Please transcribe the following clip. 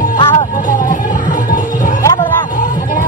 آہو۔ کیہڑا بولدا؟